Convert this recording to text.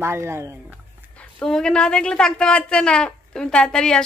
ভালো লাগে না। তোমাকে না দেখলে থাকতে পারছে না, তুমি তাড়াতাড়ি আসো।